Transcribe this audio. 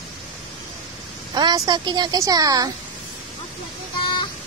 Awas kakinya Kesha.